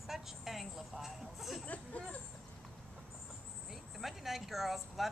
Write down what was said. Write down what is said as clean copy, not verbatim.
Such Anglophiles. Meet the Monday Night Girls love.